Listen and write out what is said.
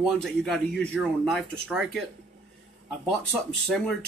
Ones that you got to use your own knife to strike it. I bought something similar